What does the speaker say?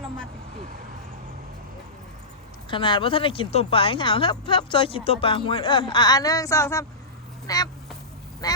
เรามาติด ขนาดว่าท่านได้กินต้มปลายังหาวเฮ้บเฮ้บซอยกินต้มปลาหัวเอออ่ะหนึ่งสองสาม แนบ แนบ